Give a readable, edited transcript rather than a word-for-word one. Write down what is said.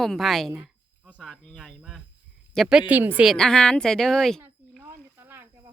ห่มไผ่นะ เอาสาดใหญ่ๆมา อย่าไปถิ่มเศษอาหารใส่เด้อเฮ้ย น่ะสีนอนอยู่ตารางแต่ว่า